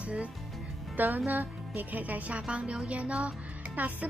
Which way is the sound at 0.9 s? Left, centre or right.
Right.